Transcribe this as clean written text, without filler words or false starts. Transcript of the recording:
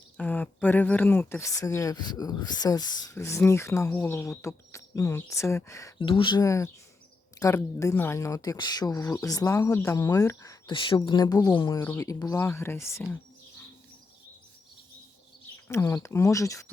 Перевернути все з ніг на голову. Тобто, ну, це дуже кардинально. От якщо злагода, мир, то щоб не було миру і була агресія. От, можуть.